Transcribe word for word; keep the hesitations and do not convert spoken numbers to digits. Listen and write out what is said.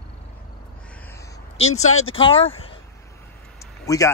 Inside the car, we got